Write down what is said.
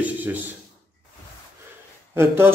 Geçeceğiz. Evet, daha